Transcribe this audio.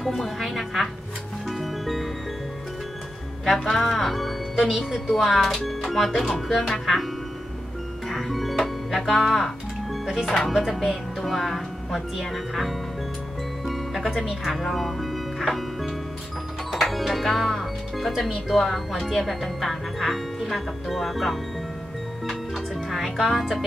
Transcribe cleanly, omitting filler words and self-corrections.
คู่มือให้นะคะ แล้วก็ ตัวนี้คือตัว มอเตอร์ของเครื่องนะคะ ค่ะ แล้วก็ตัวที่2ก็จะเป็นตัวหัวเจียนะคะ แล้วก็จะมีฐานรองค่ะ แล้วก็จะมีตัวหัวเจียแบบต่างๆนะคะที่มากับตัวกล่อง สุดท้ายก็จะเป็น